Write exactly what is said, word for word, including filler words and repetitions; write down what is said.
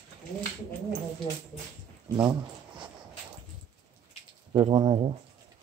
I don't see any of those messages. No. There's one right here.